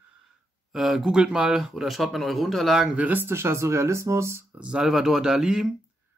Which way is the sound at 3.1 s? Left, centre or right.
Right.